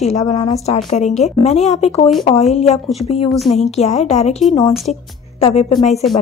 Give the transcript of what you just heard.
चीला बनाना start करेंगे। मैंने यहाँ पे कोई ऑयल या कुछ भी यूज़ नहीं किया है, directly non stick तवे पे मैं इसे